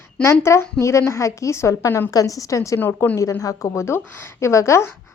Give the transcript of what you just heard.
ನಂತರ ನೀರನ್ನು ಹಾಕಿ ಸ್ವಲ್ಪ ನಮ್ಮ ಕನ್ಸಿಸ್ಟೆನ್ಸಿ ನೋಡ್ಕೊಂಡು ನೀರನ್ನು ಹಾಕ್ಕೋಬೋದು. ಇವಾಗ.